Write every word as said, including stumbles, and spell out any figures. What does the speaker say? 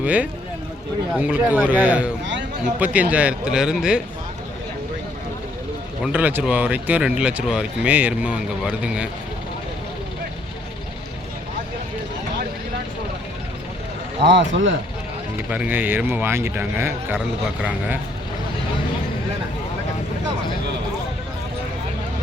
உங்களுக்கு ஒரு முப்பத்தி அஞ்சாயிரத்துலேருந்து ஒன்றரை லட்ச ரூபா வரைக்கும், ரெண்டு லட்ச ரூபா வரைக்குமே எருமை அங்கே வருதுங்க. ஆ சொல்லு. இங்கே பாருங்கள், எருமை வாங்கிட்டாங்க, கறந்து பார்க்குறாங்க.